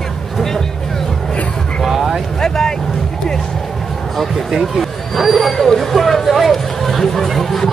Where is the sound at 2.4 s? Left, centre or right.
Centre.